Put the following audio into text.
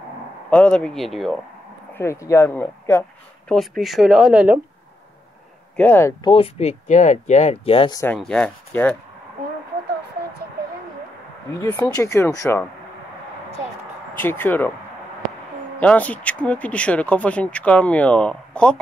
Arada bir geliyor. Sürekli gelmiyor. Gel. Tospik'i şöyle alalım. Gel Tospik gel gel gel sen gel gel. Onun fotoğrafını çekelim mi? Videosunu çekiyorum şu an. Çek. Çekiyorum. Yalnız hiç çıkmıyor ki dışarı. Kafasını çıkarmıyor. Korkma.